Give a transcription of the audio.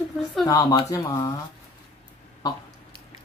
자, 마지막. 아.